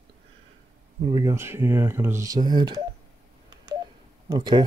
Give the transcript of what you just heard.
What do we got here? Got a Z. Okay,